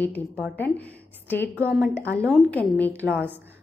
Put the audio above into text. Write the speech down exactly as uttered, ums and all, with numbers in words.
Important, state government alone can make laws.